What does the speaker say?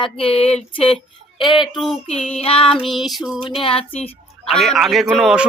গেছে, এটুকি আমি শুনেছি। আগে কোনো অসুখ।